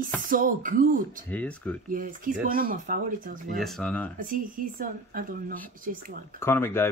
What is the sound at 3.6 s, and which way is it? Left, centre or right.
Speech, centre.